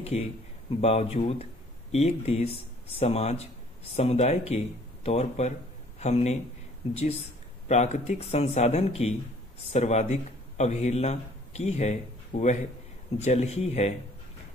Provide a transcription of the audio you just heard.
के बावजूद एक देश, समाज, समुदाय के तौर पर हमने जिस प्राकृतिक संसाधन की सर्वाधिक अवहेलना की है वह जल ही है।